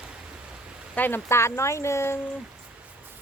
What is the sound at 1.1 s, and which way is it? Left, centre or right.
Speech, left.